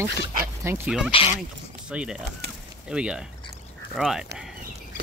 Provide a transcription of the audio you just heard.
Thank you. I'm trying to put the seed out. There we go. Right.